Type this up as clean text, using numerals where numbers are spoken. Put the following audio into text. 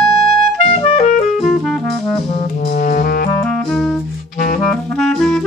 (no speech)